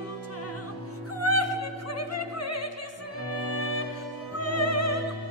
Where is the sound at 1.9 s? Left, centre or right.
Left.